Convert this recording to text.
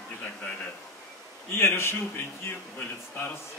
И так далее. И я решил прийти в Elite Stars.